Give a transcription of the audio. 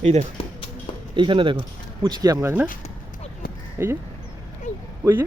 এই দেখো, এইখানে দেখো পুচকি আম গাছ না, এই যে ওই যে।